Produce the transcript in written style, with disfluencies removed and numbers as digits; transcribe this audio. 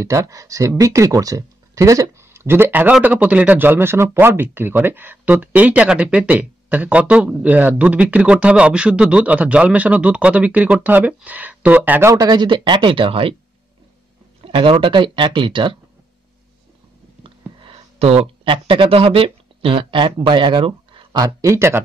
Litre সে বিক্রি করছে, ঠিক আছে। যদি 11 টাকা প্রতি লিটার জল মেশানোর পর বিক্রি করে, তো এই টাকাটি পেতে তাকে কত দুধ বিক্রি করতে হবে? অবিশুদ্ধ দুধ অর্থাৎ জল মেশানো দুধ কত বিক্রি করতে হবে? তো 11 টাকায় যদি 1 লিটার হয়, 11 টাকায় 1 লিটার, তো 1 টাকাতে হবে 1/11, আর এই টাকা।